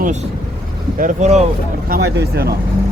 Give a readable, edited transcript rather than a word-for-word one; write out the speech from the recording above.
এরপরও থামাইতে হইছে না।